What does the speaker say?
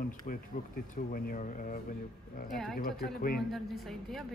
With rook d2 when you have to give up your queen. Under this idea.